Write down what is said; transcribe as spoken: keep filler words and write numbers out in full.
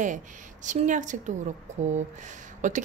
심리학 책도 그렇고 어떻게